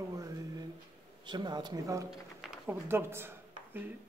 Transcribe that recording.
جماعة ميضار، وبالضبط في.